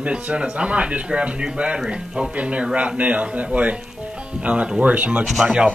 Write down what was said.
Mid-sentence, I might just grab a new battery and poke in there right now. That way I don't have to worry so much about y'all.